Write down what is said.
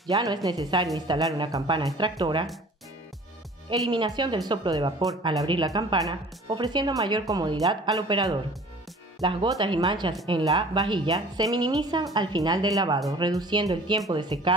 Ya no es necesario instalar una campana extractora. Eliminación del soplo de vapor al abrir la campana, ofreciendo mayor comodidad al operador. Las gotas y manchas en la vajilla se minimizan al final del lavado, reduciendo el tiempo de secado.